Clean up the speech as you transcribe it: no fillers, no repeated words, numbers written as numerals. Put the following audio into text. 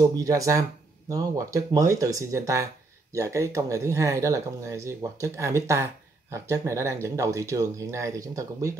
Pyrazam, nó hoạt chất mới từ Syngenta. Và cái công nghệ thứ hai đó là công nghệ hoạt chất Amistar. Hoạt chất này nó đang dẫn đầu thị trường hiện nay thì chúng ta cũng biết.